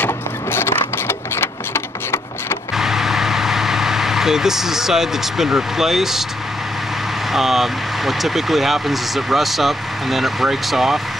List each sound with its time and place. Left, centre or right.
0.0 s a sound: left
2.7 s vehicle: centre
7.3 s speech: centre